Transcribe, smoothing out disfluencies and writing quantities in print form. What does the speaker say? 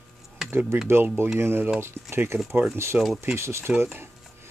A good rebuildable unit. I'll take it apart and sell the pieces to it.